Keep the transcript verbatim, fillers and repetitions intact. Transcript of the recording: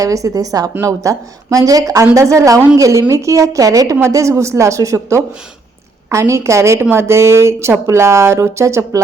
त्यावेळेस तिथे साप नव्हता. म्हणजे एक अंदाजा लावून गेली मी की या कॅरेटमध्येच घुसला असू शकतो. आणि कॅरेटमध्ये चपला, रोजच्या चपला.